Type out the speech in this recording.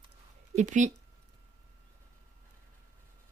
Et puis.